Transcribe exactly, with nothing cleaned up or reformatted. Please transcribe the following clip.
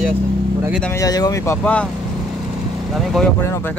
Por aquí también ya llegó mi papá. También cogió por ahí unos pescados.